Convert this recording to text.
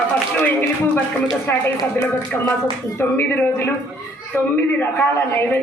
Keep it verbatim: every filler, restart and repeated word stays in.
First ఎంగిలి పువ్వు బతుకమ్మతో start అయ్యి సద్దుల బతుకమ్మ. సో తొమ్మిది రోజులు తొమ్మిది రకాల నైవేద్యం.